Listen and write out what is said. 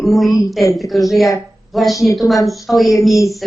Mój ten, tylko że ja właśnie tu mam swoje miejsce.